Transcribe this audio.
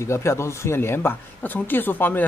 个票都是出现连板。那从技术方面。